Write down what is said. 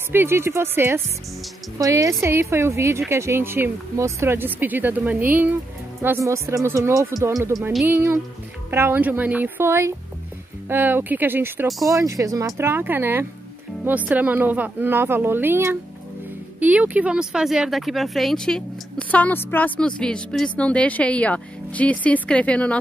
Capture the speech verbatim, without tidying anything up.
Despedir de vocês. Foi esse aí, foi o vídeo que a gente mostrou a despedida do Maninho. Nós mostramos o novo dono do Maninho, pra onde o Maninho foi, uh, o que que a gente trocou, a gente fez uma troca, né? Mostramos a nova, nova Lolinha. E o que vamos fazer daqui pra frente, só nos próximos vídeos. Por isso não deixe aí, ó, de se inscrever no nosso